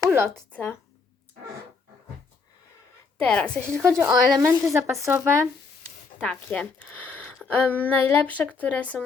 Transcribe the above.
Ulotce. Teraz, jeśli chodzi o elementy zapasowe, takie. Najlepsze, które są.